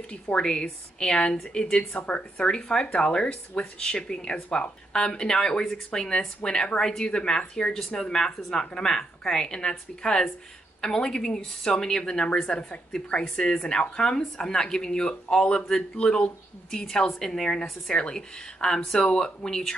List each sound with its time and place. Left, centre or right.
0.1 s speech: centre
2.0 s speech: left